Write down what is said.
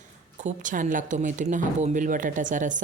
खूप छान लागतो मैत्रिणी हा बोंबील बटाट्याचा रस्सा.